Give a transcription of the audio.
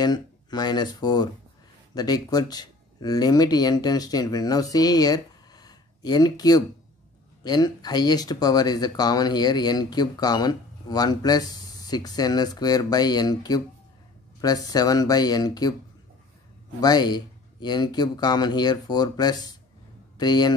N minus 4, that equals limit n tends to infinity. Now see here, n cube, n highest power is the common here, n cube common, 1 plus 6n square by n cube plus 7 by n cube by n cube common here, 4 plus 3n.